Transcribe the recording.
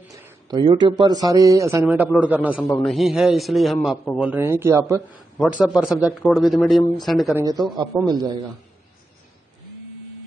तो यूट्यूब पर सारी असाइनमेंट अपलोड करना संभव नहीं है, इसलिए हम आपको बोल रहे हैं कि आप व्हाट्सएप पर subject code with medium send करेंगे तो आपको मिल जाएगा।